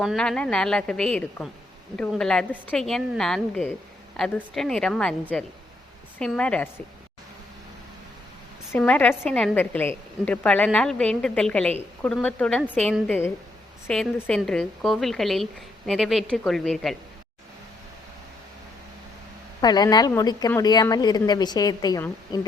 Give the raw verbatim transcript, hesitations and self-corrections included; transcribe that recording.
பொன்னான நாளாகவே இருக்கும். இன்று உங்கள் அதிர்ஷ்ட எண் நான்கு, அதிர்ஷ்ட நிறம் மஞ்சள். சிம்ம ராசி. சிம்ம ராசி நண்பர்களே, இன்று பல நாள் வேண்டுதல்களை குடும்பத்துடன் சேர்ந்து சேர்ந்து சென்று கோவில்களில் நிறைவேற்றிக் கொள்வீர்கள். பல நாள் முடிக்க முடியாமல் இருந்த விஷயத்தையும் இன்று.